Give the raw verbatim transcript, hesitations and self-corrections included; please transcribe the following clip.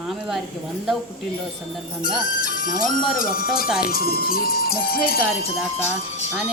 స్వామివారికి వందవ పుట్టినరోజు సందర్భంగా నవంబరు ఒకటో తారీఖు నుంచి ముప్పై తారీఖు దాకా.